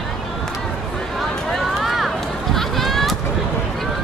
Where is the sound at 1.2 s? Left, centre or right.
Centre.